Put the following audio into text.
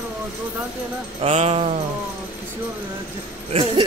दो दांत है ना। हाँ। किसी और।